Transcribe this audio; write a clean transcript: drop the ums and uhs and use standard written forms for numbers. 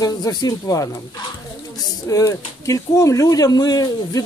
За всім планом. Кільком людям ми.